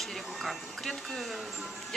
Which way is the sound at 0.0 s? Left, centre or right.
Centre.